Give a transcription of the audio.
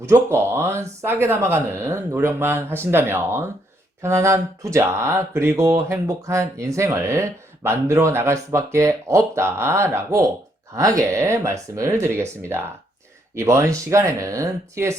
무조건 싸게 담아가는 노력만 하신다면 편안한 투자 그리고 행복한 인생을 만들어 나갈 수밖에 없다라고 강하게 말씀을 드리겠습니다. 이번 시간에는